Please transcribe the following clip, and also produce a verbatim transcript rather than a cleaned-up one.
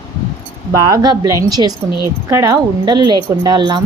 బాగా బ్లెండ్ చేసుకుని ఎక్కడ ఉండలు లేకుండా.